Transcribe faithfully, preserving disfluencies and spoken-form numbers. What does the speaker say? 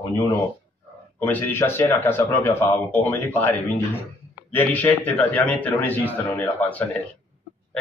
Ognuno, come si dice a Siena, a casa propria fa un po' come gli pare, quindi le ricette praticamente non esistono nella panzanella.